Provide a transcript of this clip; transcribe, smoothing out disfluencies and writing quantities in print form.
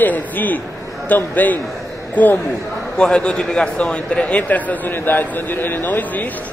Servir também como corredor de ligação entre essas unidades onde ele não existe.